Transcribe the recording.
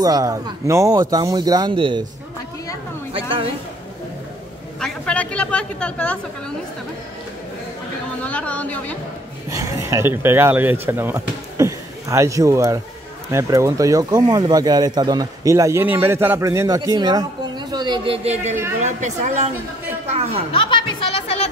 No, están muy grandes. Aquí ya están muy grandes. Ahí está, ¿ves? Pero aquí le puedes quitar el pedazo que le uniste, ¿ves? Porque como no la redondeó bien. Ay, pegada lo había hecho nomás. Ay, Sugar. Me pregunto yo cómo le va a quedar esta dona. Y la Jenny, en vez de estar aprendiendo aquí, mira. Con eso de volver a empezar la paja. No, papi, solo hacerle.